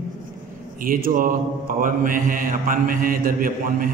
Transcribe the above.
ये जो पावर में है, अपान में है, इधर भी अपॉन में है।